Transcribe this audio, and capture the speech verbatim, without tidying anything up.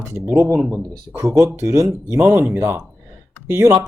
이제 물어보는 분들이 있어요. 그것들은 이만 원입니다. 이유는.